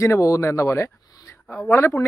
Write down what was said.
പോകുന്ന എന്ന പോലെ വളരെ പുണ്യ.